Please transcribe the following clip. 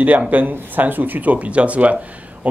量跟参数去做比较之外，我。